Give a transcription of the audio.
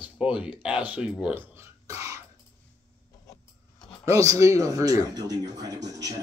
Suppose you absolutely worthless. God. No sleeping for you. Building your credit with Cheddar.